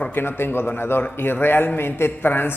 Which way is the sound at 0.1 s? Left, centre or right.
Left.